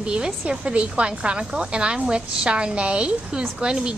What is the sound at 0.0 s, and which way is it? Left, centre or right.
A woman's voice, centre.